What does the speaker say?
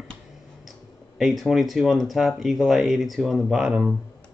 822 on the top, Eagle Eye 82 on the bottom.